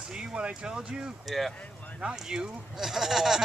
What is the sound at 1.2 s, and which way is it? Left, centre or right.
Speech, centre.